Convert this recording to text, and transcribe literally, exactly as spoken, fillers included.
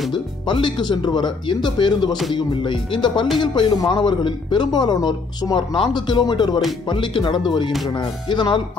பள்ளிக்கு சென்று வர எந்த பேருந்து வசதியும் இல்லை. இந்த பள்ளியில் பயிலும் மாணவர்களில் பெரும்பாலானோர் சுமார் நான்கு கிலோமீட்டர் வரை பள்ளிக்கு நடந்து வருகின்றனர். இதனால்